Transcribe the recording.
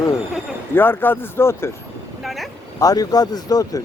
You are God's daughter. No. Are you God's daughter?